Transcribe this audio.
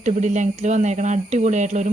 പിടി ലെങ്ത്തിൽ വന്നേക്കണ അടിപൊളിയായിട്ടുള്ള ഒരു